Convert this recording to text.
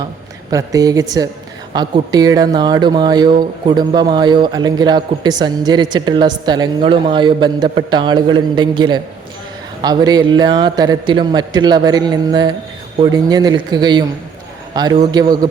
പ്രത്യേകിച്ച് ആ കുട്ടിയുടെ നാടുമായോ കുടുംബമായോ അല്ലെങ്കിൽ ആ കുട്ടി സഞ്ചരിച്ചിട്ടുള്ള സ്ഥലങ്ങളുമായോ ബന്ധപ്പെട്ട ആളുകളുണ്ടെങ്കിൽ അവരെ എല്ലാ തരത്തിലും മറ്റുള്ളവരിൽ നിന്ന് ഒഴിഞ്ഞു നിൽക്കുകയും ആരോഗ്യവകുപ്പ്.